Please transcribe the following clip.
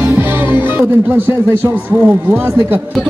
Один планшет знайшов свого власника.